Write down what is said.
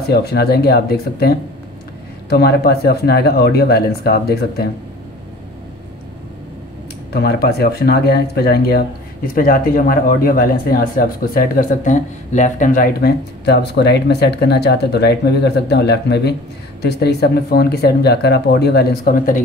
से ऑप्शन आ जाएंगे, आप देख सकते हैं। तो हमारे पास ये ऑप्शन आएगा ऑडियो बैलेंस का, आप देख सकते हैं। तो हमारे पास ये ऑप्शन आ गया है, इस पर जाएंगे आप। इस पर जाते ही जो हमारा ऑडियो बैलेंस है यहाँ से आप उसको सेट कर सकते हैं left and right में। तो आप उसको राइट में सेट करना चाहते हैं तो राइट में भी कर सकते हैं और लेफ्ट में भी। तो इस तरीके से अपने फ़ोन की साइड में जाकर आप ऑडियो बैलेंस को अपने तरीके।